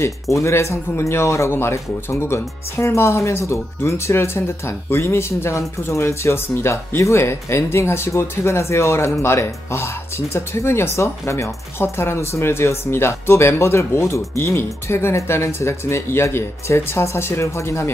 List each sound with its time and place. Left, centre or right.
0.0 s speech: left